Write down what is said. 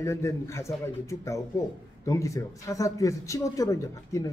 관련된 가사가 이제 쭉 나오고 넘기세요. 4사조에서 7호조로 이제 바뀌는.